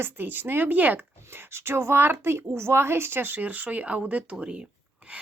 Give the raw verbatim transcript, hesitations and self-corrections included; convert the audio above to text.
Туристичний об'єкт, що вартий уваги ще ширшої аудиторії.